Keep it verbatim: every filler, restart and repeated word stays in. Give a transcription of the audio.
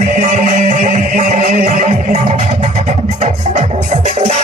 (no speech)